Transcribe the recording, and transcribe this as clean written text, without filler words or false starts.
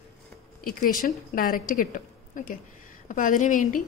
Equation direct കിട്ടും. Okay, അപ്പോൾ അതിന് വേണ്ടി